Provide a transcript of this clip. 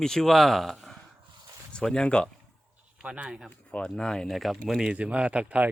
มีชื่อว่า สวนหยังเกาะ พอได้ครับ พอน่ายนะครับเมื่อนี้สิมาทักทาย